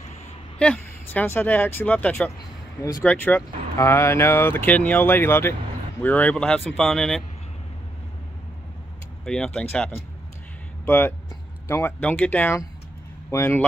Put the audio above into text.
Yeah, it's kind of sad that I actually loved that truck. It was a great truck. I know the kid and the old lady loved it. We were able to have some fun in it. But you know, things happen. But don't get down when